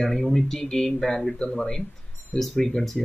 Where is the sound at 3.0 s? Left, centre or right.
Centre.